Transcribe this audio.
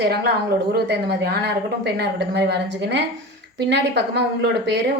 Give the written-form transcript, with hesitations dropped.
செய்கிறாங்களோ அவங்களோட உருவத்தை இந்த மாதிரி ஆணாக இருக்கட்டும் பெண்ணாக இருக்கட்டும் இந்த மாதிரி வரைஞ்சிக்கின்னு பின்னாடி பக்கமாக உங்களோட பேர்.